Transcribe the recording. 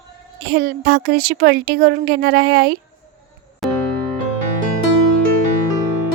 हे भाकरीची पलटी करून घेणार आहे आई.